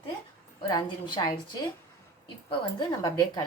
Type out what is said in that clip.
ஒரு 5 நிமிஷம் ஆயிடுச்சு. இப்போ வந்து நம்ம அப்படியே